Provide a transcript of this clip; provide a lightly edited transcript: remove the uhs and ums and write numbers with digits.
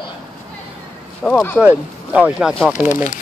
Oh, I'm good. Oh, he's not talking to me.